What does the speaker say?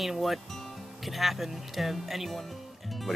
What can happen to anyone.